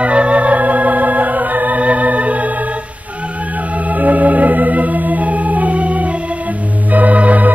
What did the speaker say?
(no speech)